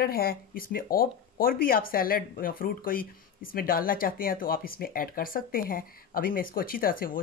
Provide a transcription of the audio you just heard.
है इसमें और भी आप सैलड या फ्रूट कोई इसमें डालना चाहते हैं तो आप इसमें ऐड कर सकते हैं। अभी मैं इसको अच्छी तरह से।